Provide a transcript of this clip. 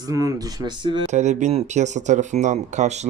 Hızının düşmesi ve talebin piyasa tarafından karşılanması.